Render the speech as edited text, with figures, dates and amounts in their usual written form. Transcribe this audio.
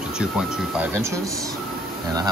To 2.25 inches, and I have